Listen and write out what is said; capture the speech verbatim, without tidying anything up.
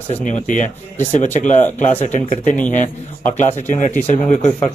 नहीं होती है, जिससे बच्चे क्ला, क्लास अटेंड करते नहीं हैं और क्लास अटेंड का टीचर भी उनको कोई फ़र्क।